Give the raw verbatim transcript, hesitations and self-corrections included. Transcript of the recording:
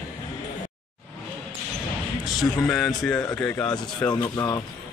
Superman's here. Okay, guys, it's filling up now.